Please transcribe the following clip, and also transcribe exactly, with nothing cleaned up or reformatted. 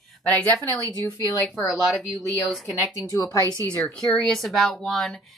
But I definitely do feel like for a lot of you Leos connecting to a Pisces or curious about one,